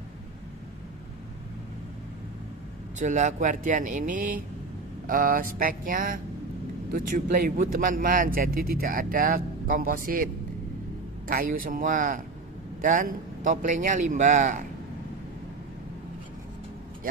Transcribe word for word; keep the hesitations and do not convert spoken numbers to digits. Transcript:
Jola Guardian ini eh, speknya tujuh plywood teman-teman, jadi tidak ada komposit, kayu semua, dan toplenya limbah.